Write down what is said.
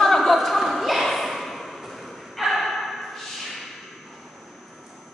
Tunnel, go tunnel, yes! Out.